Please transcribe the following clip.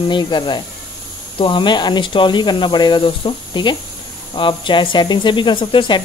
नहीं कर रहा है, तो हमें अनइंस्टॉल ही करना पड़ेगा दोस्तों, ठीक है। आप चाहे सेटिंग से भी कर सकते हो,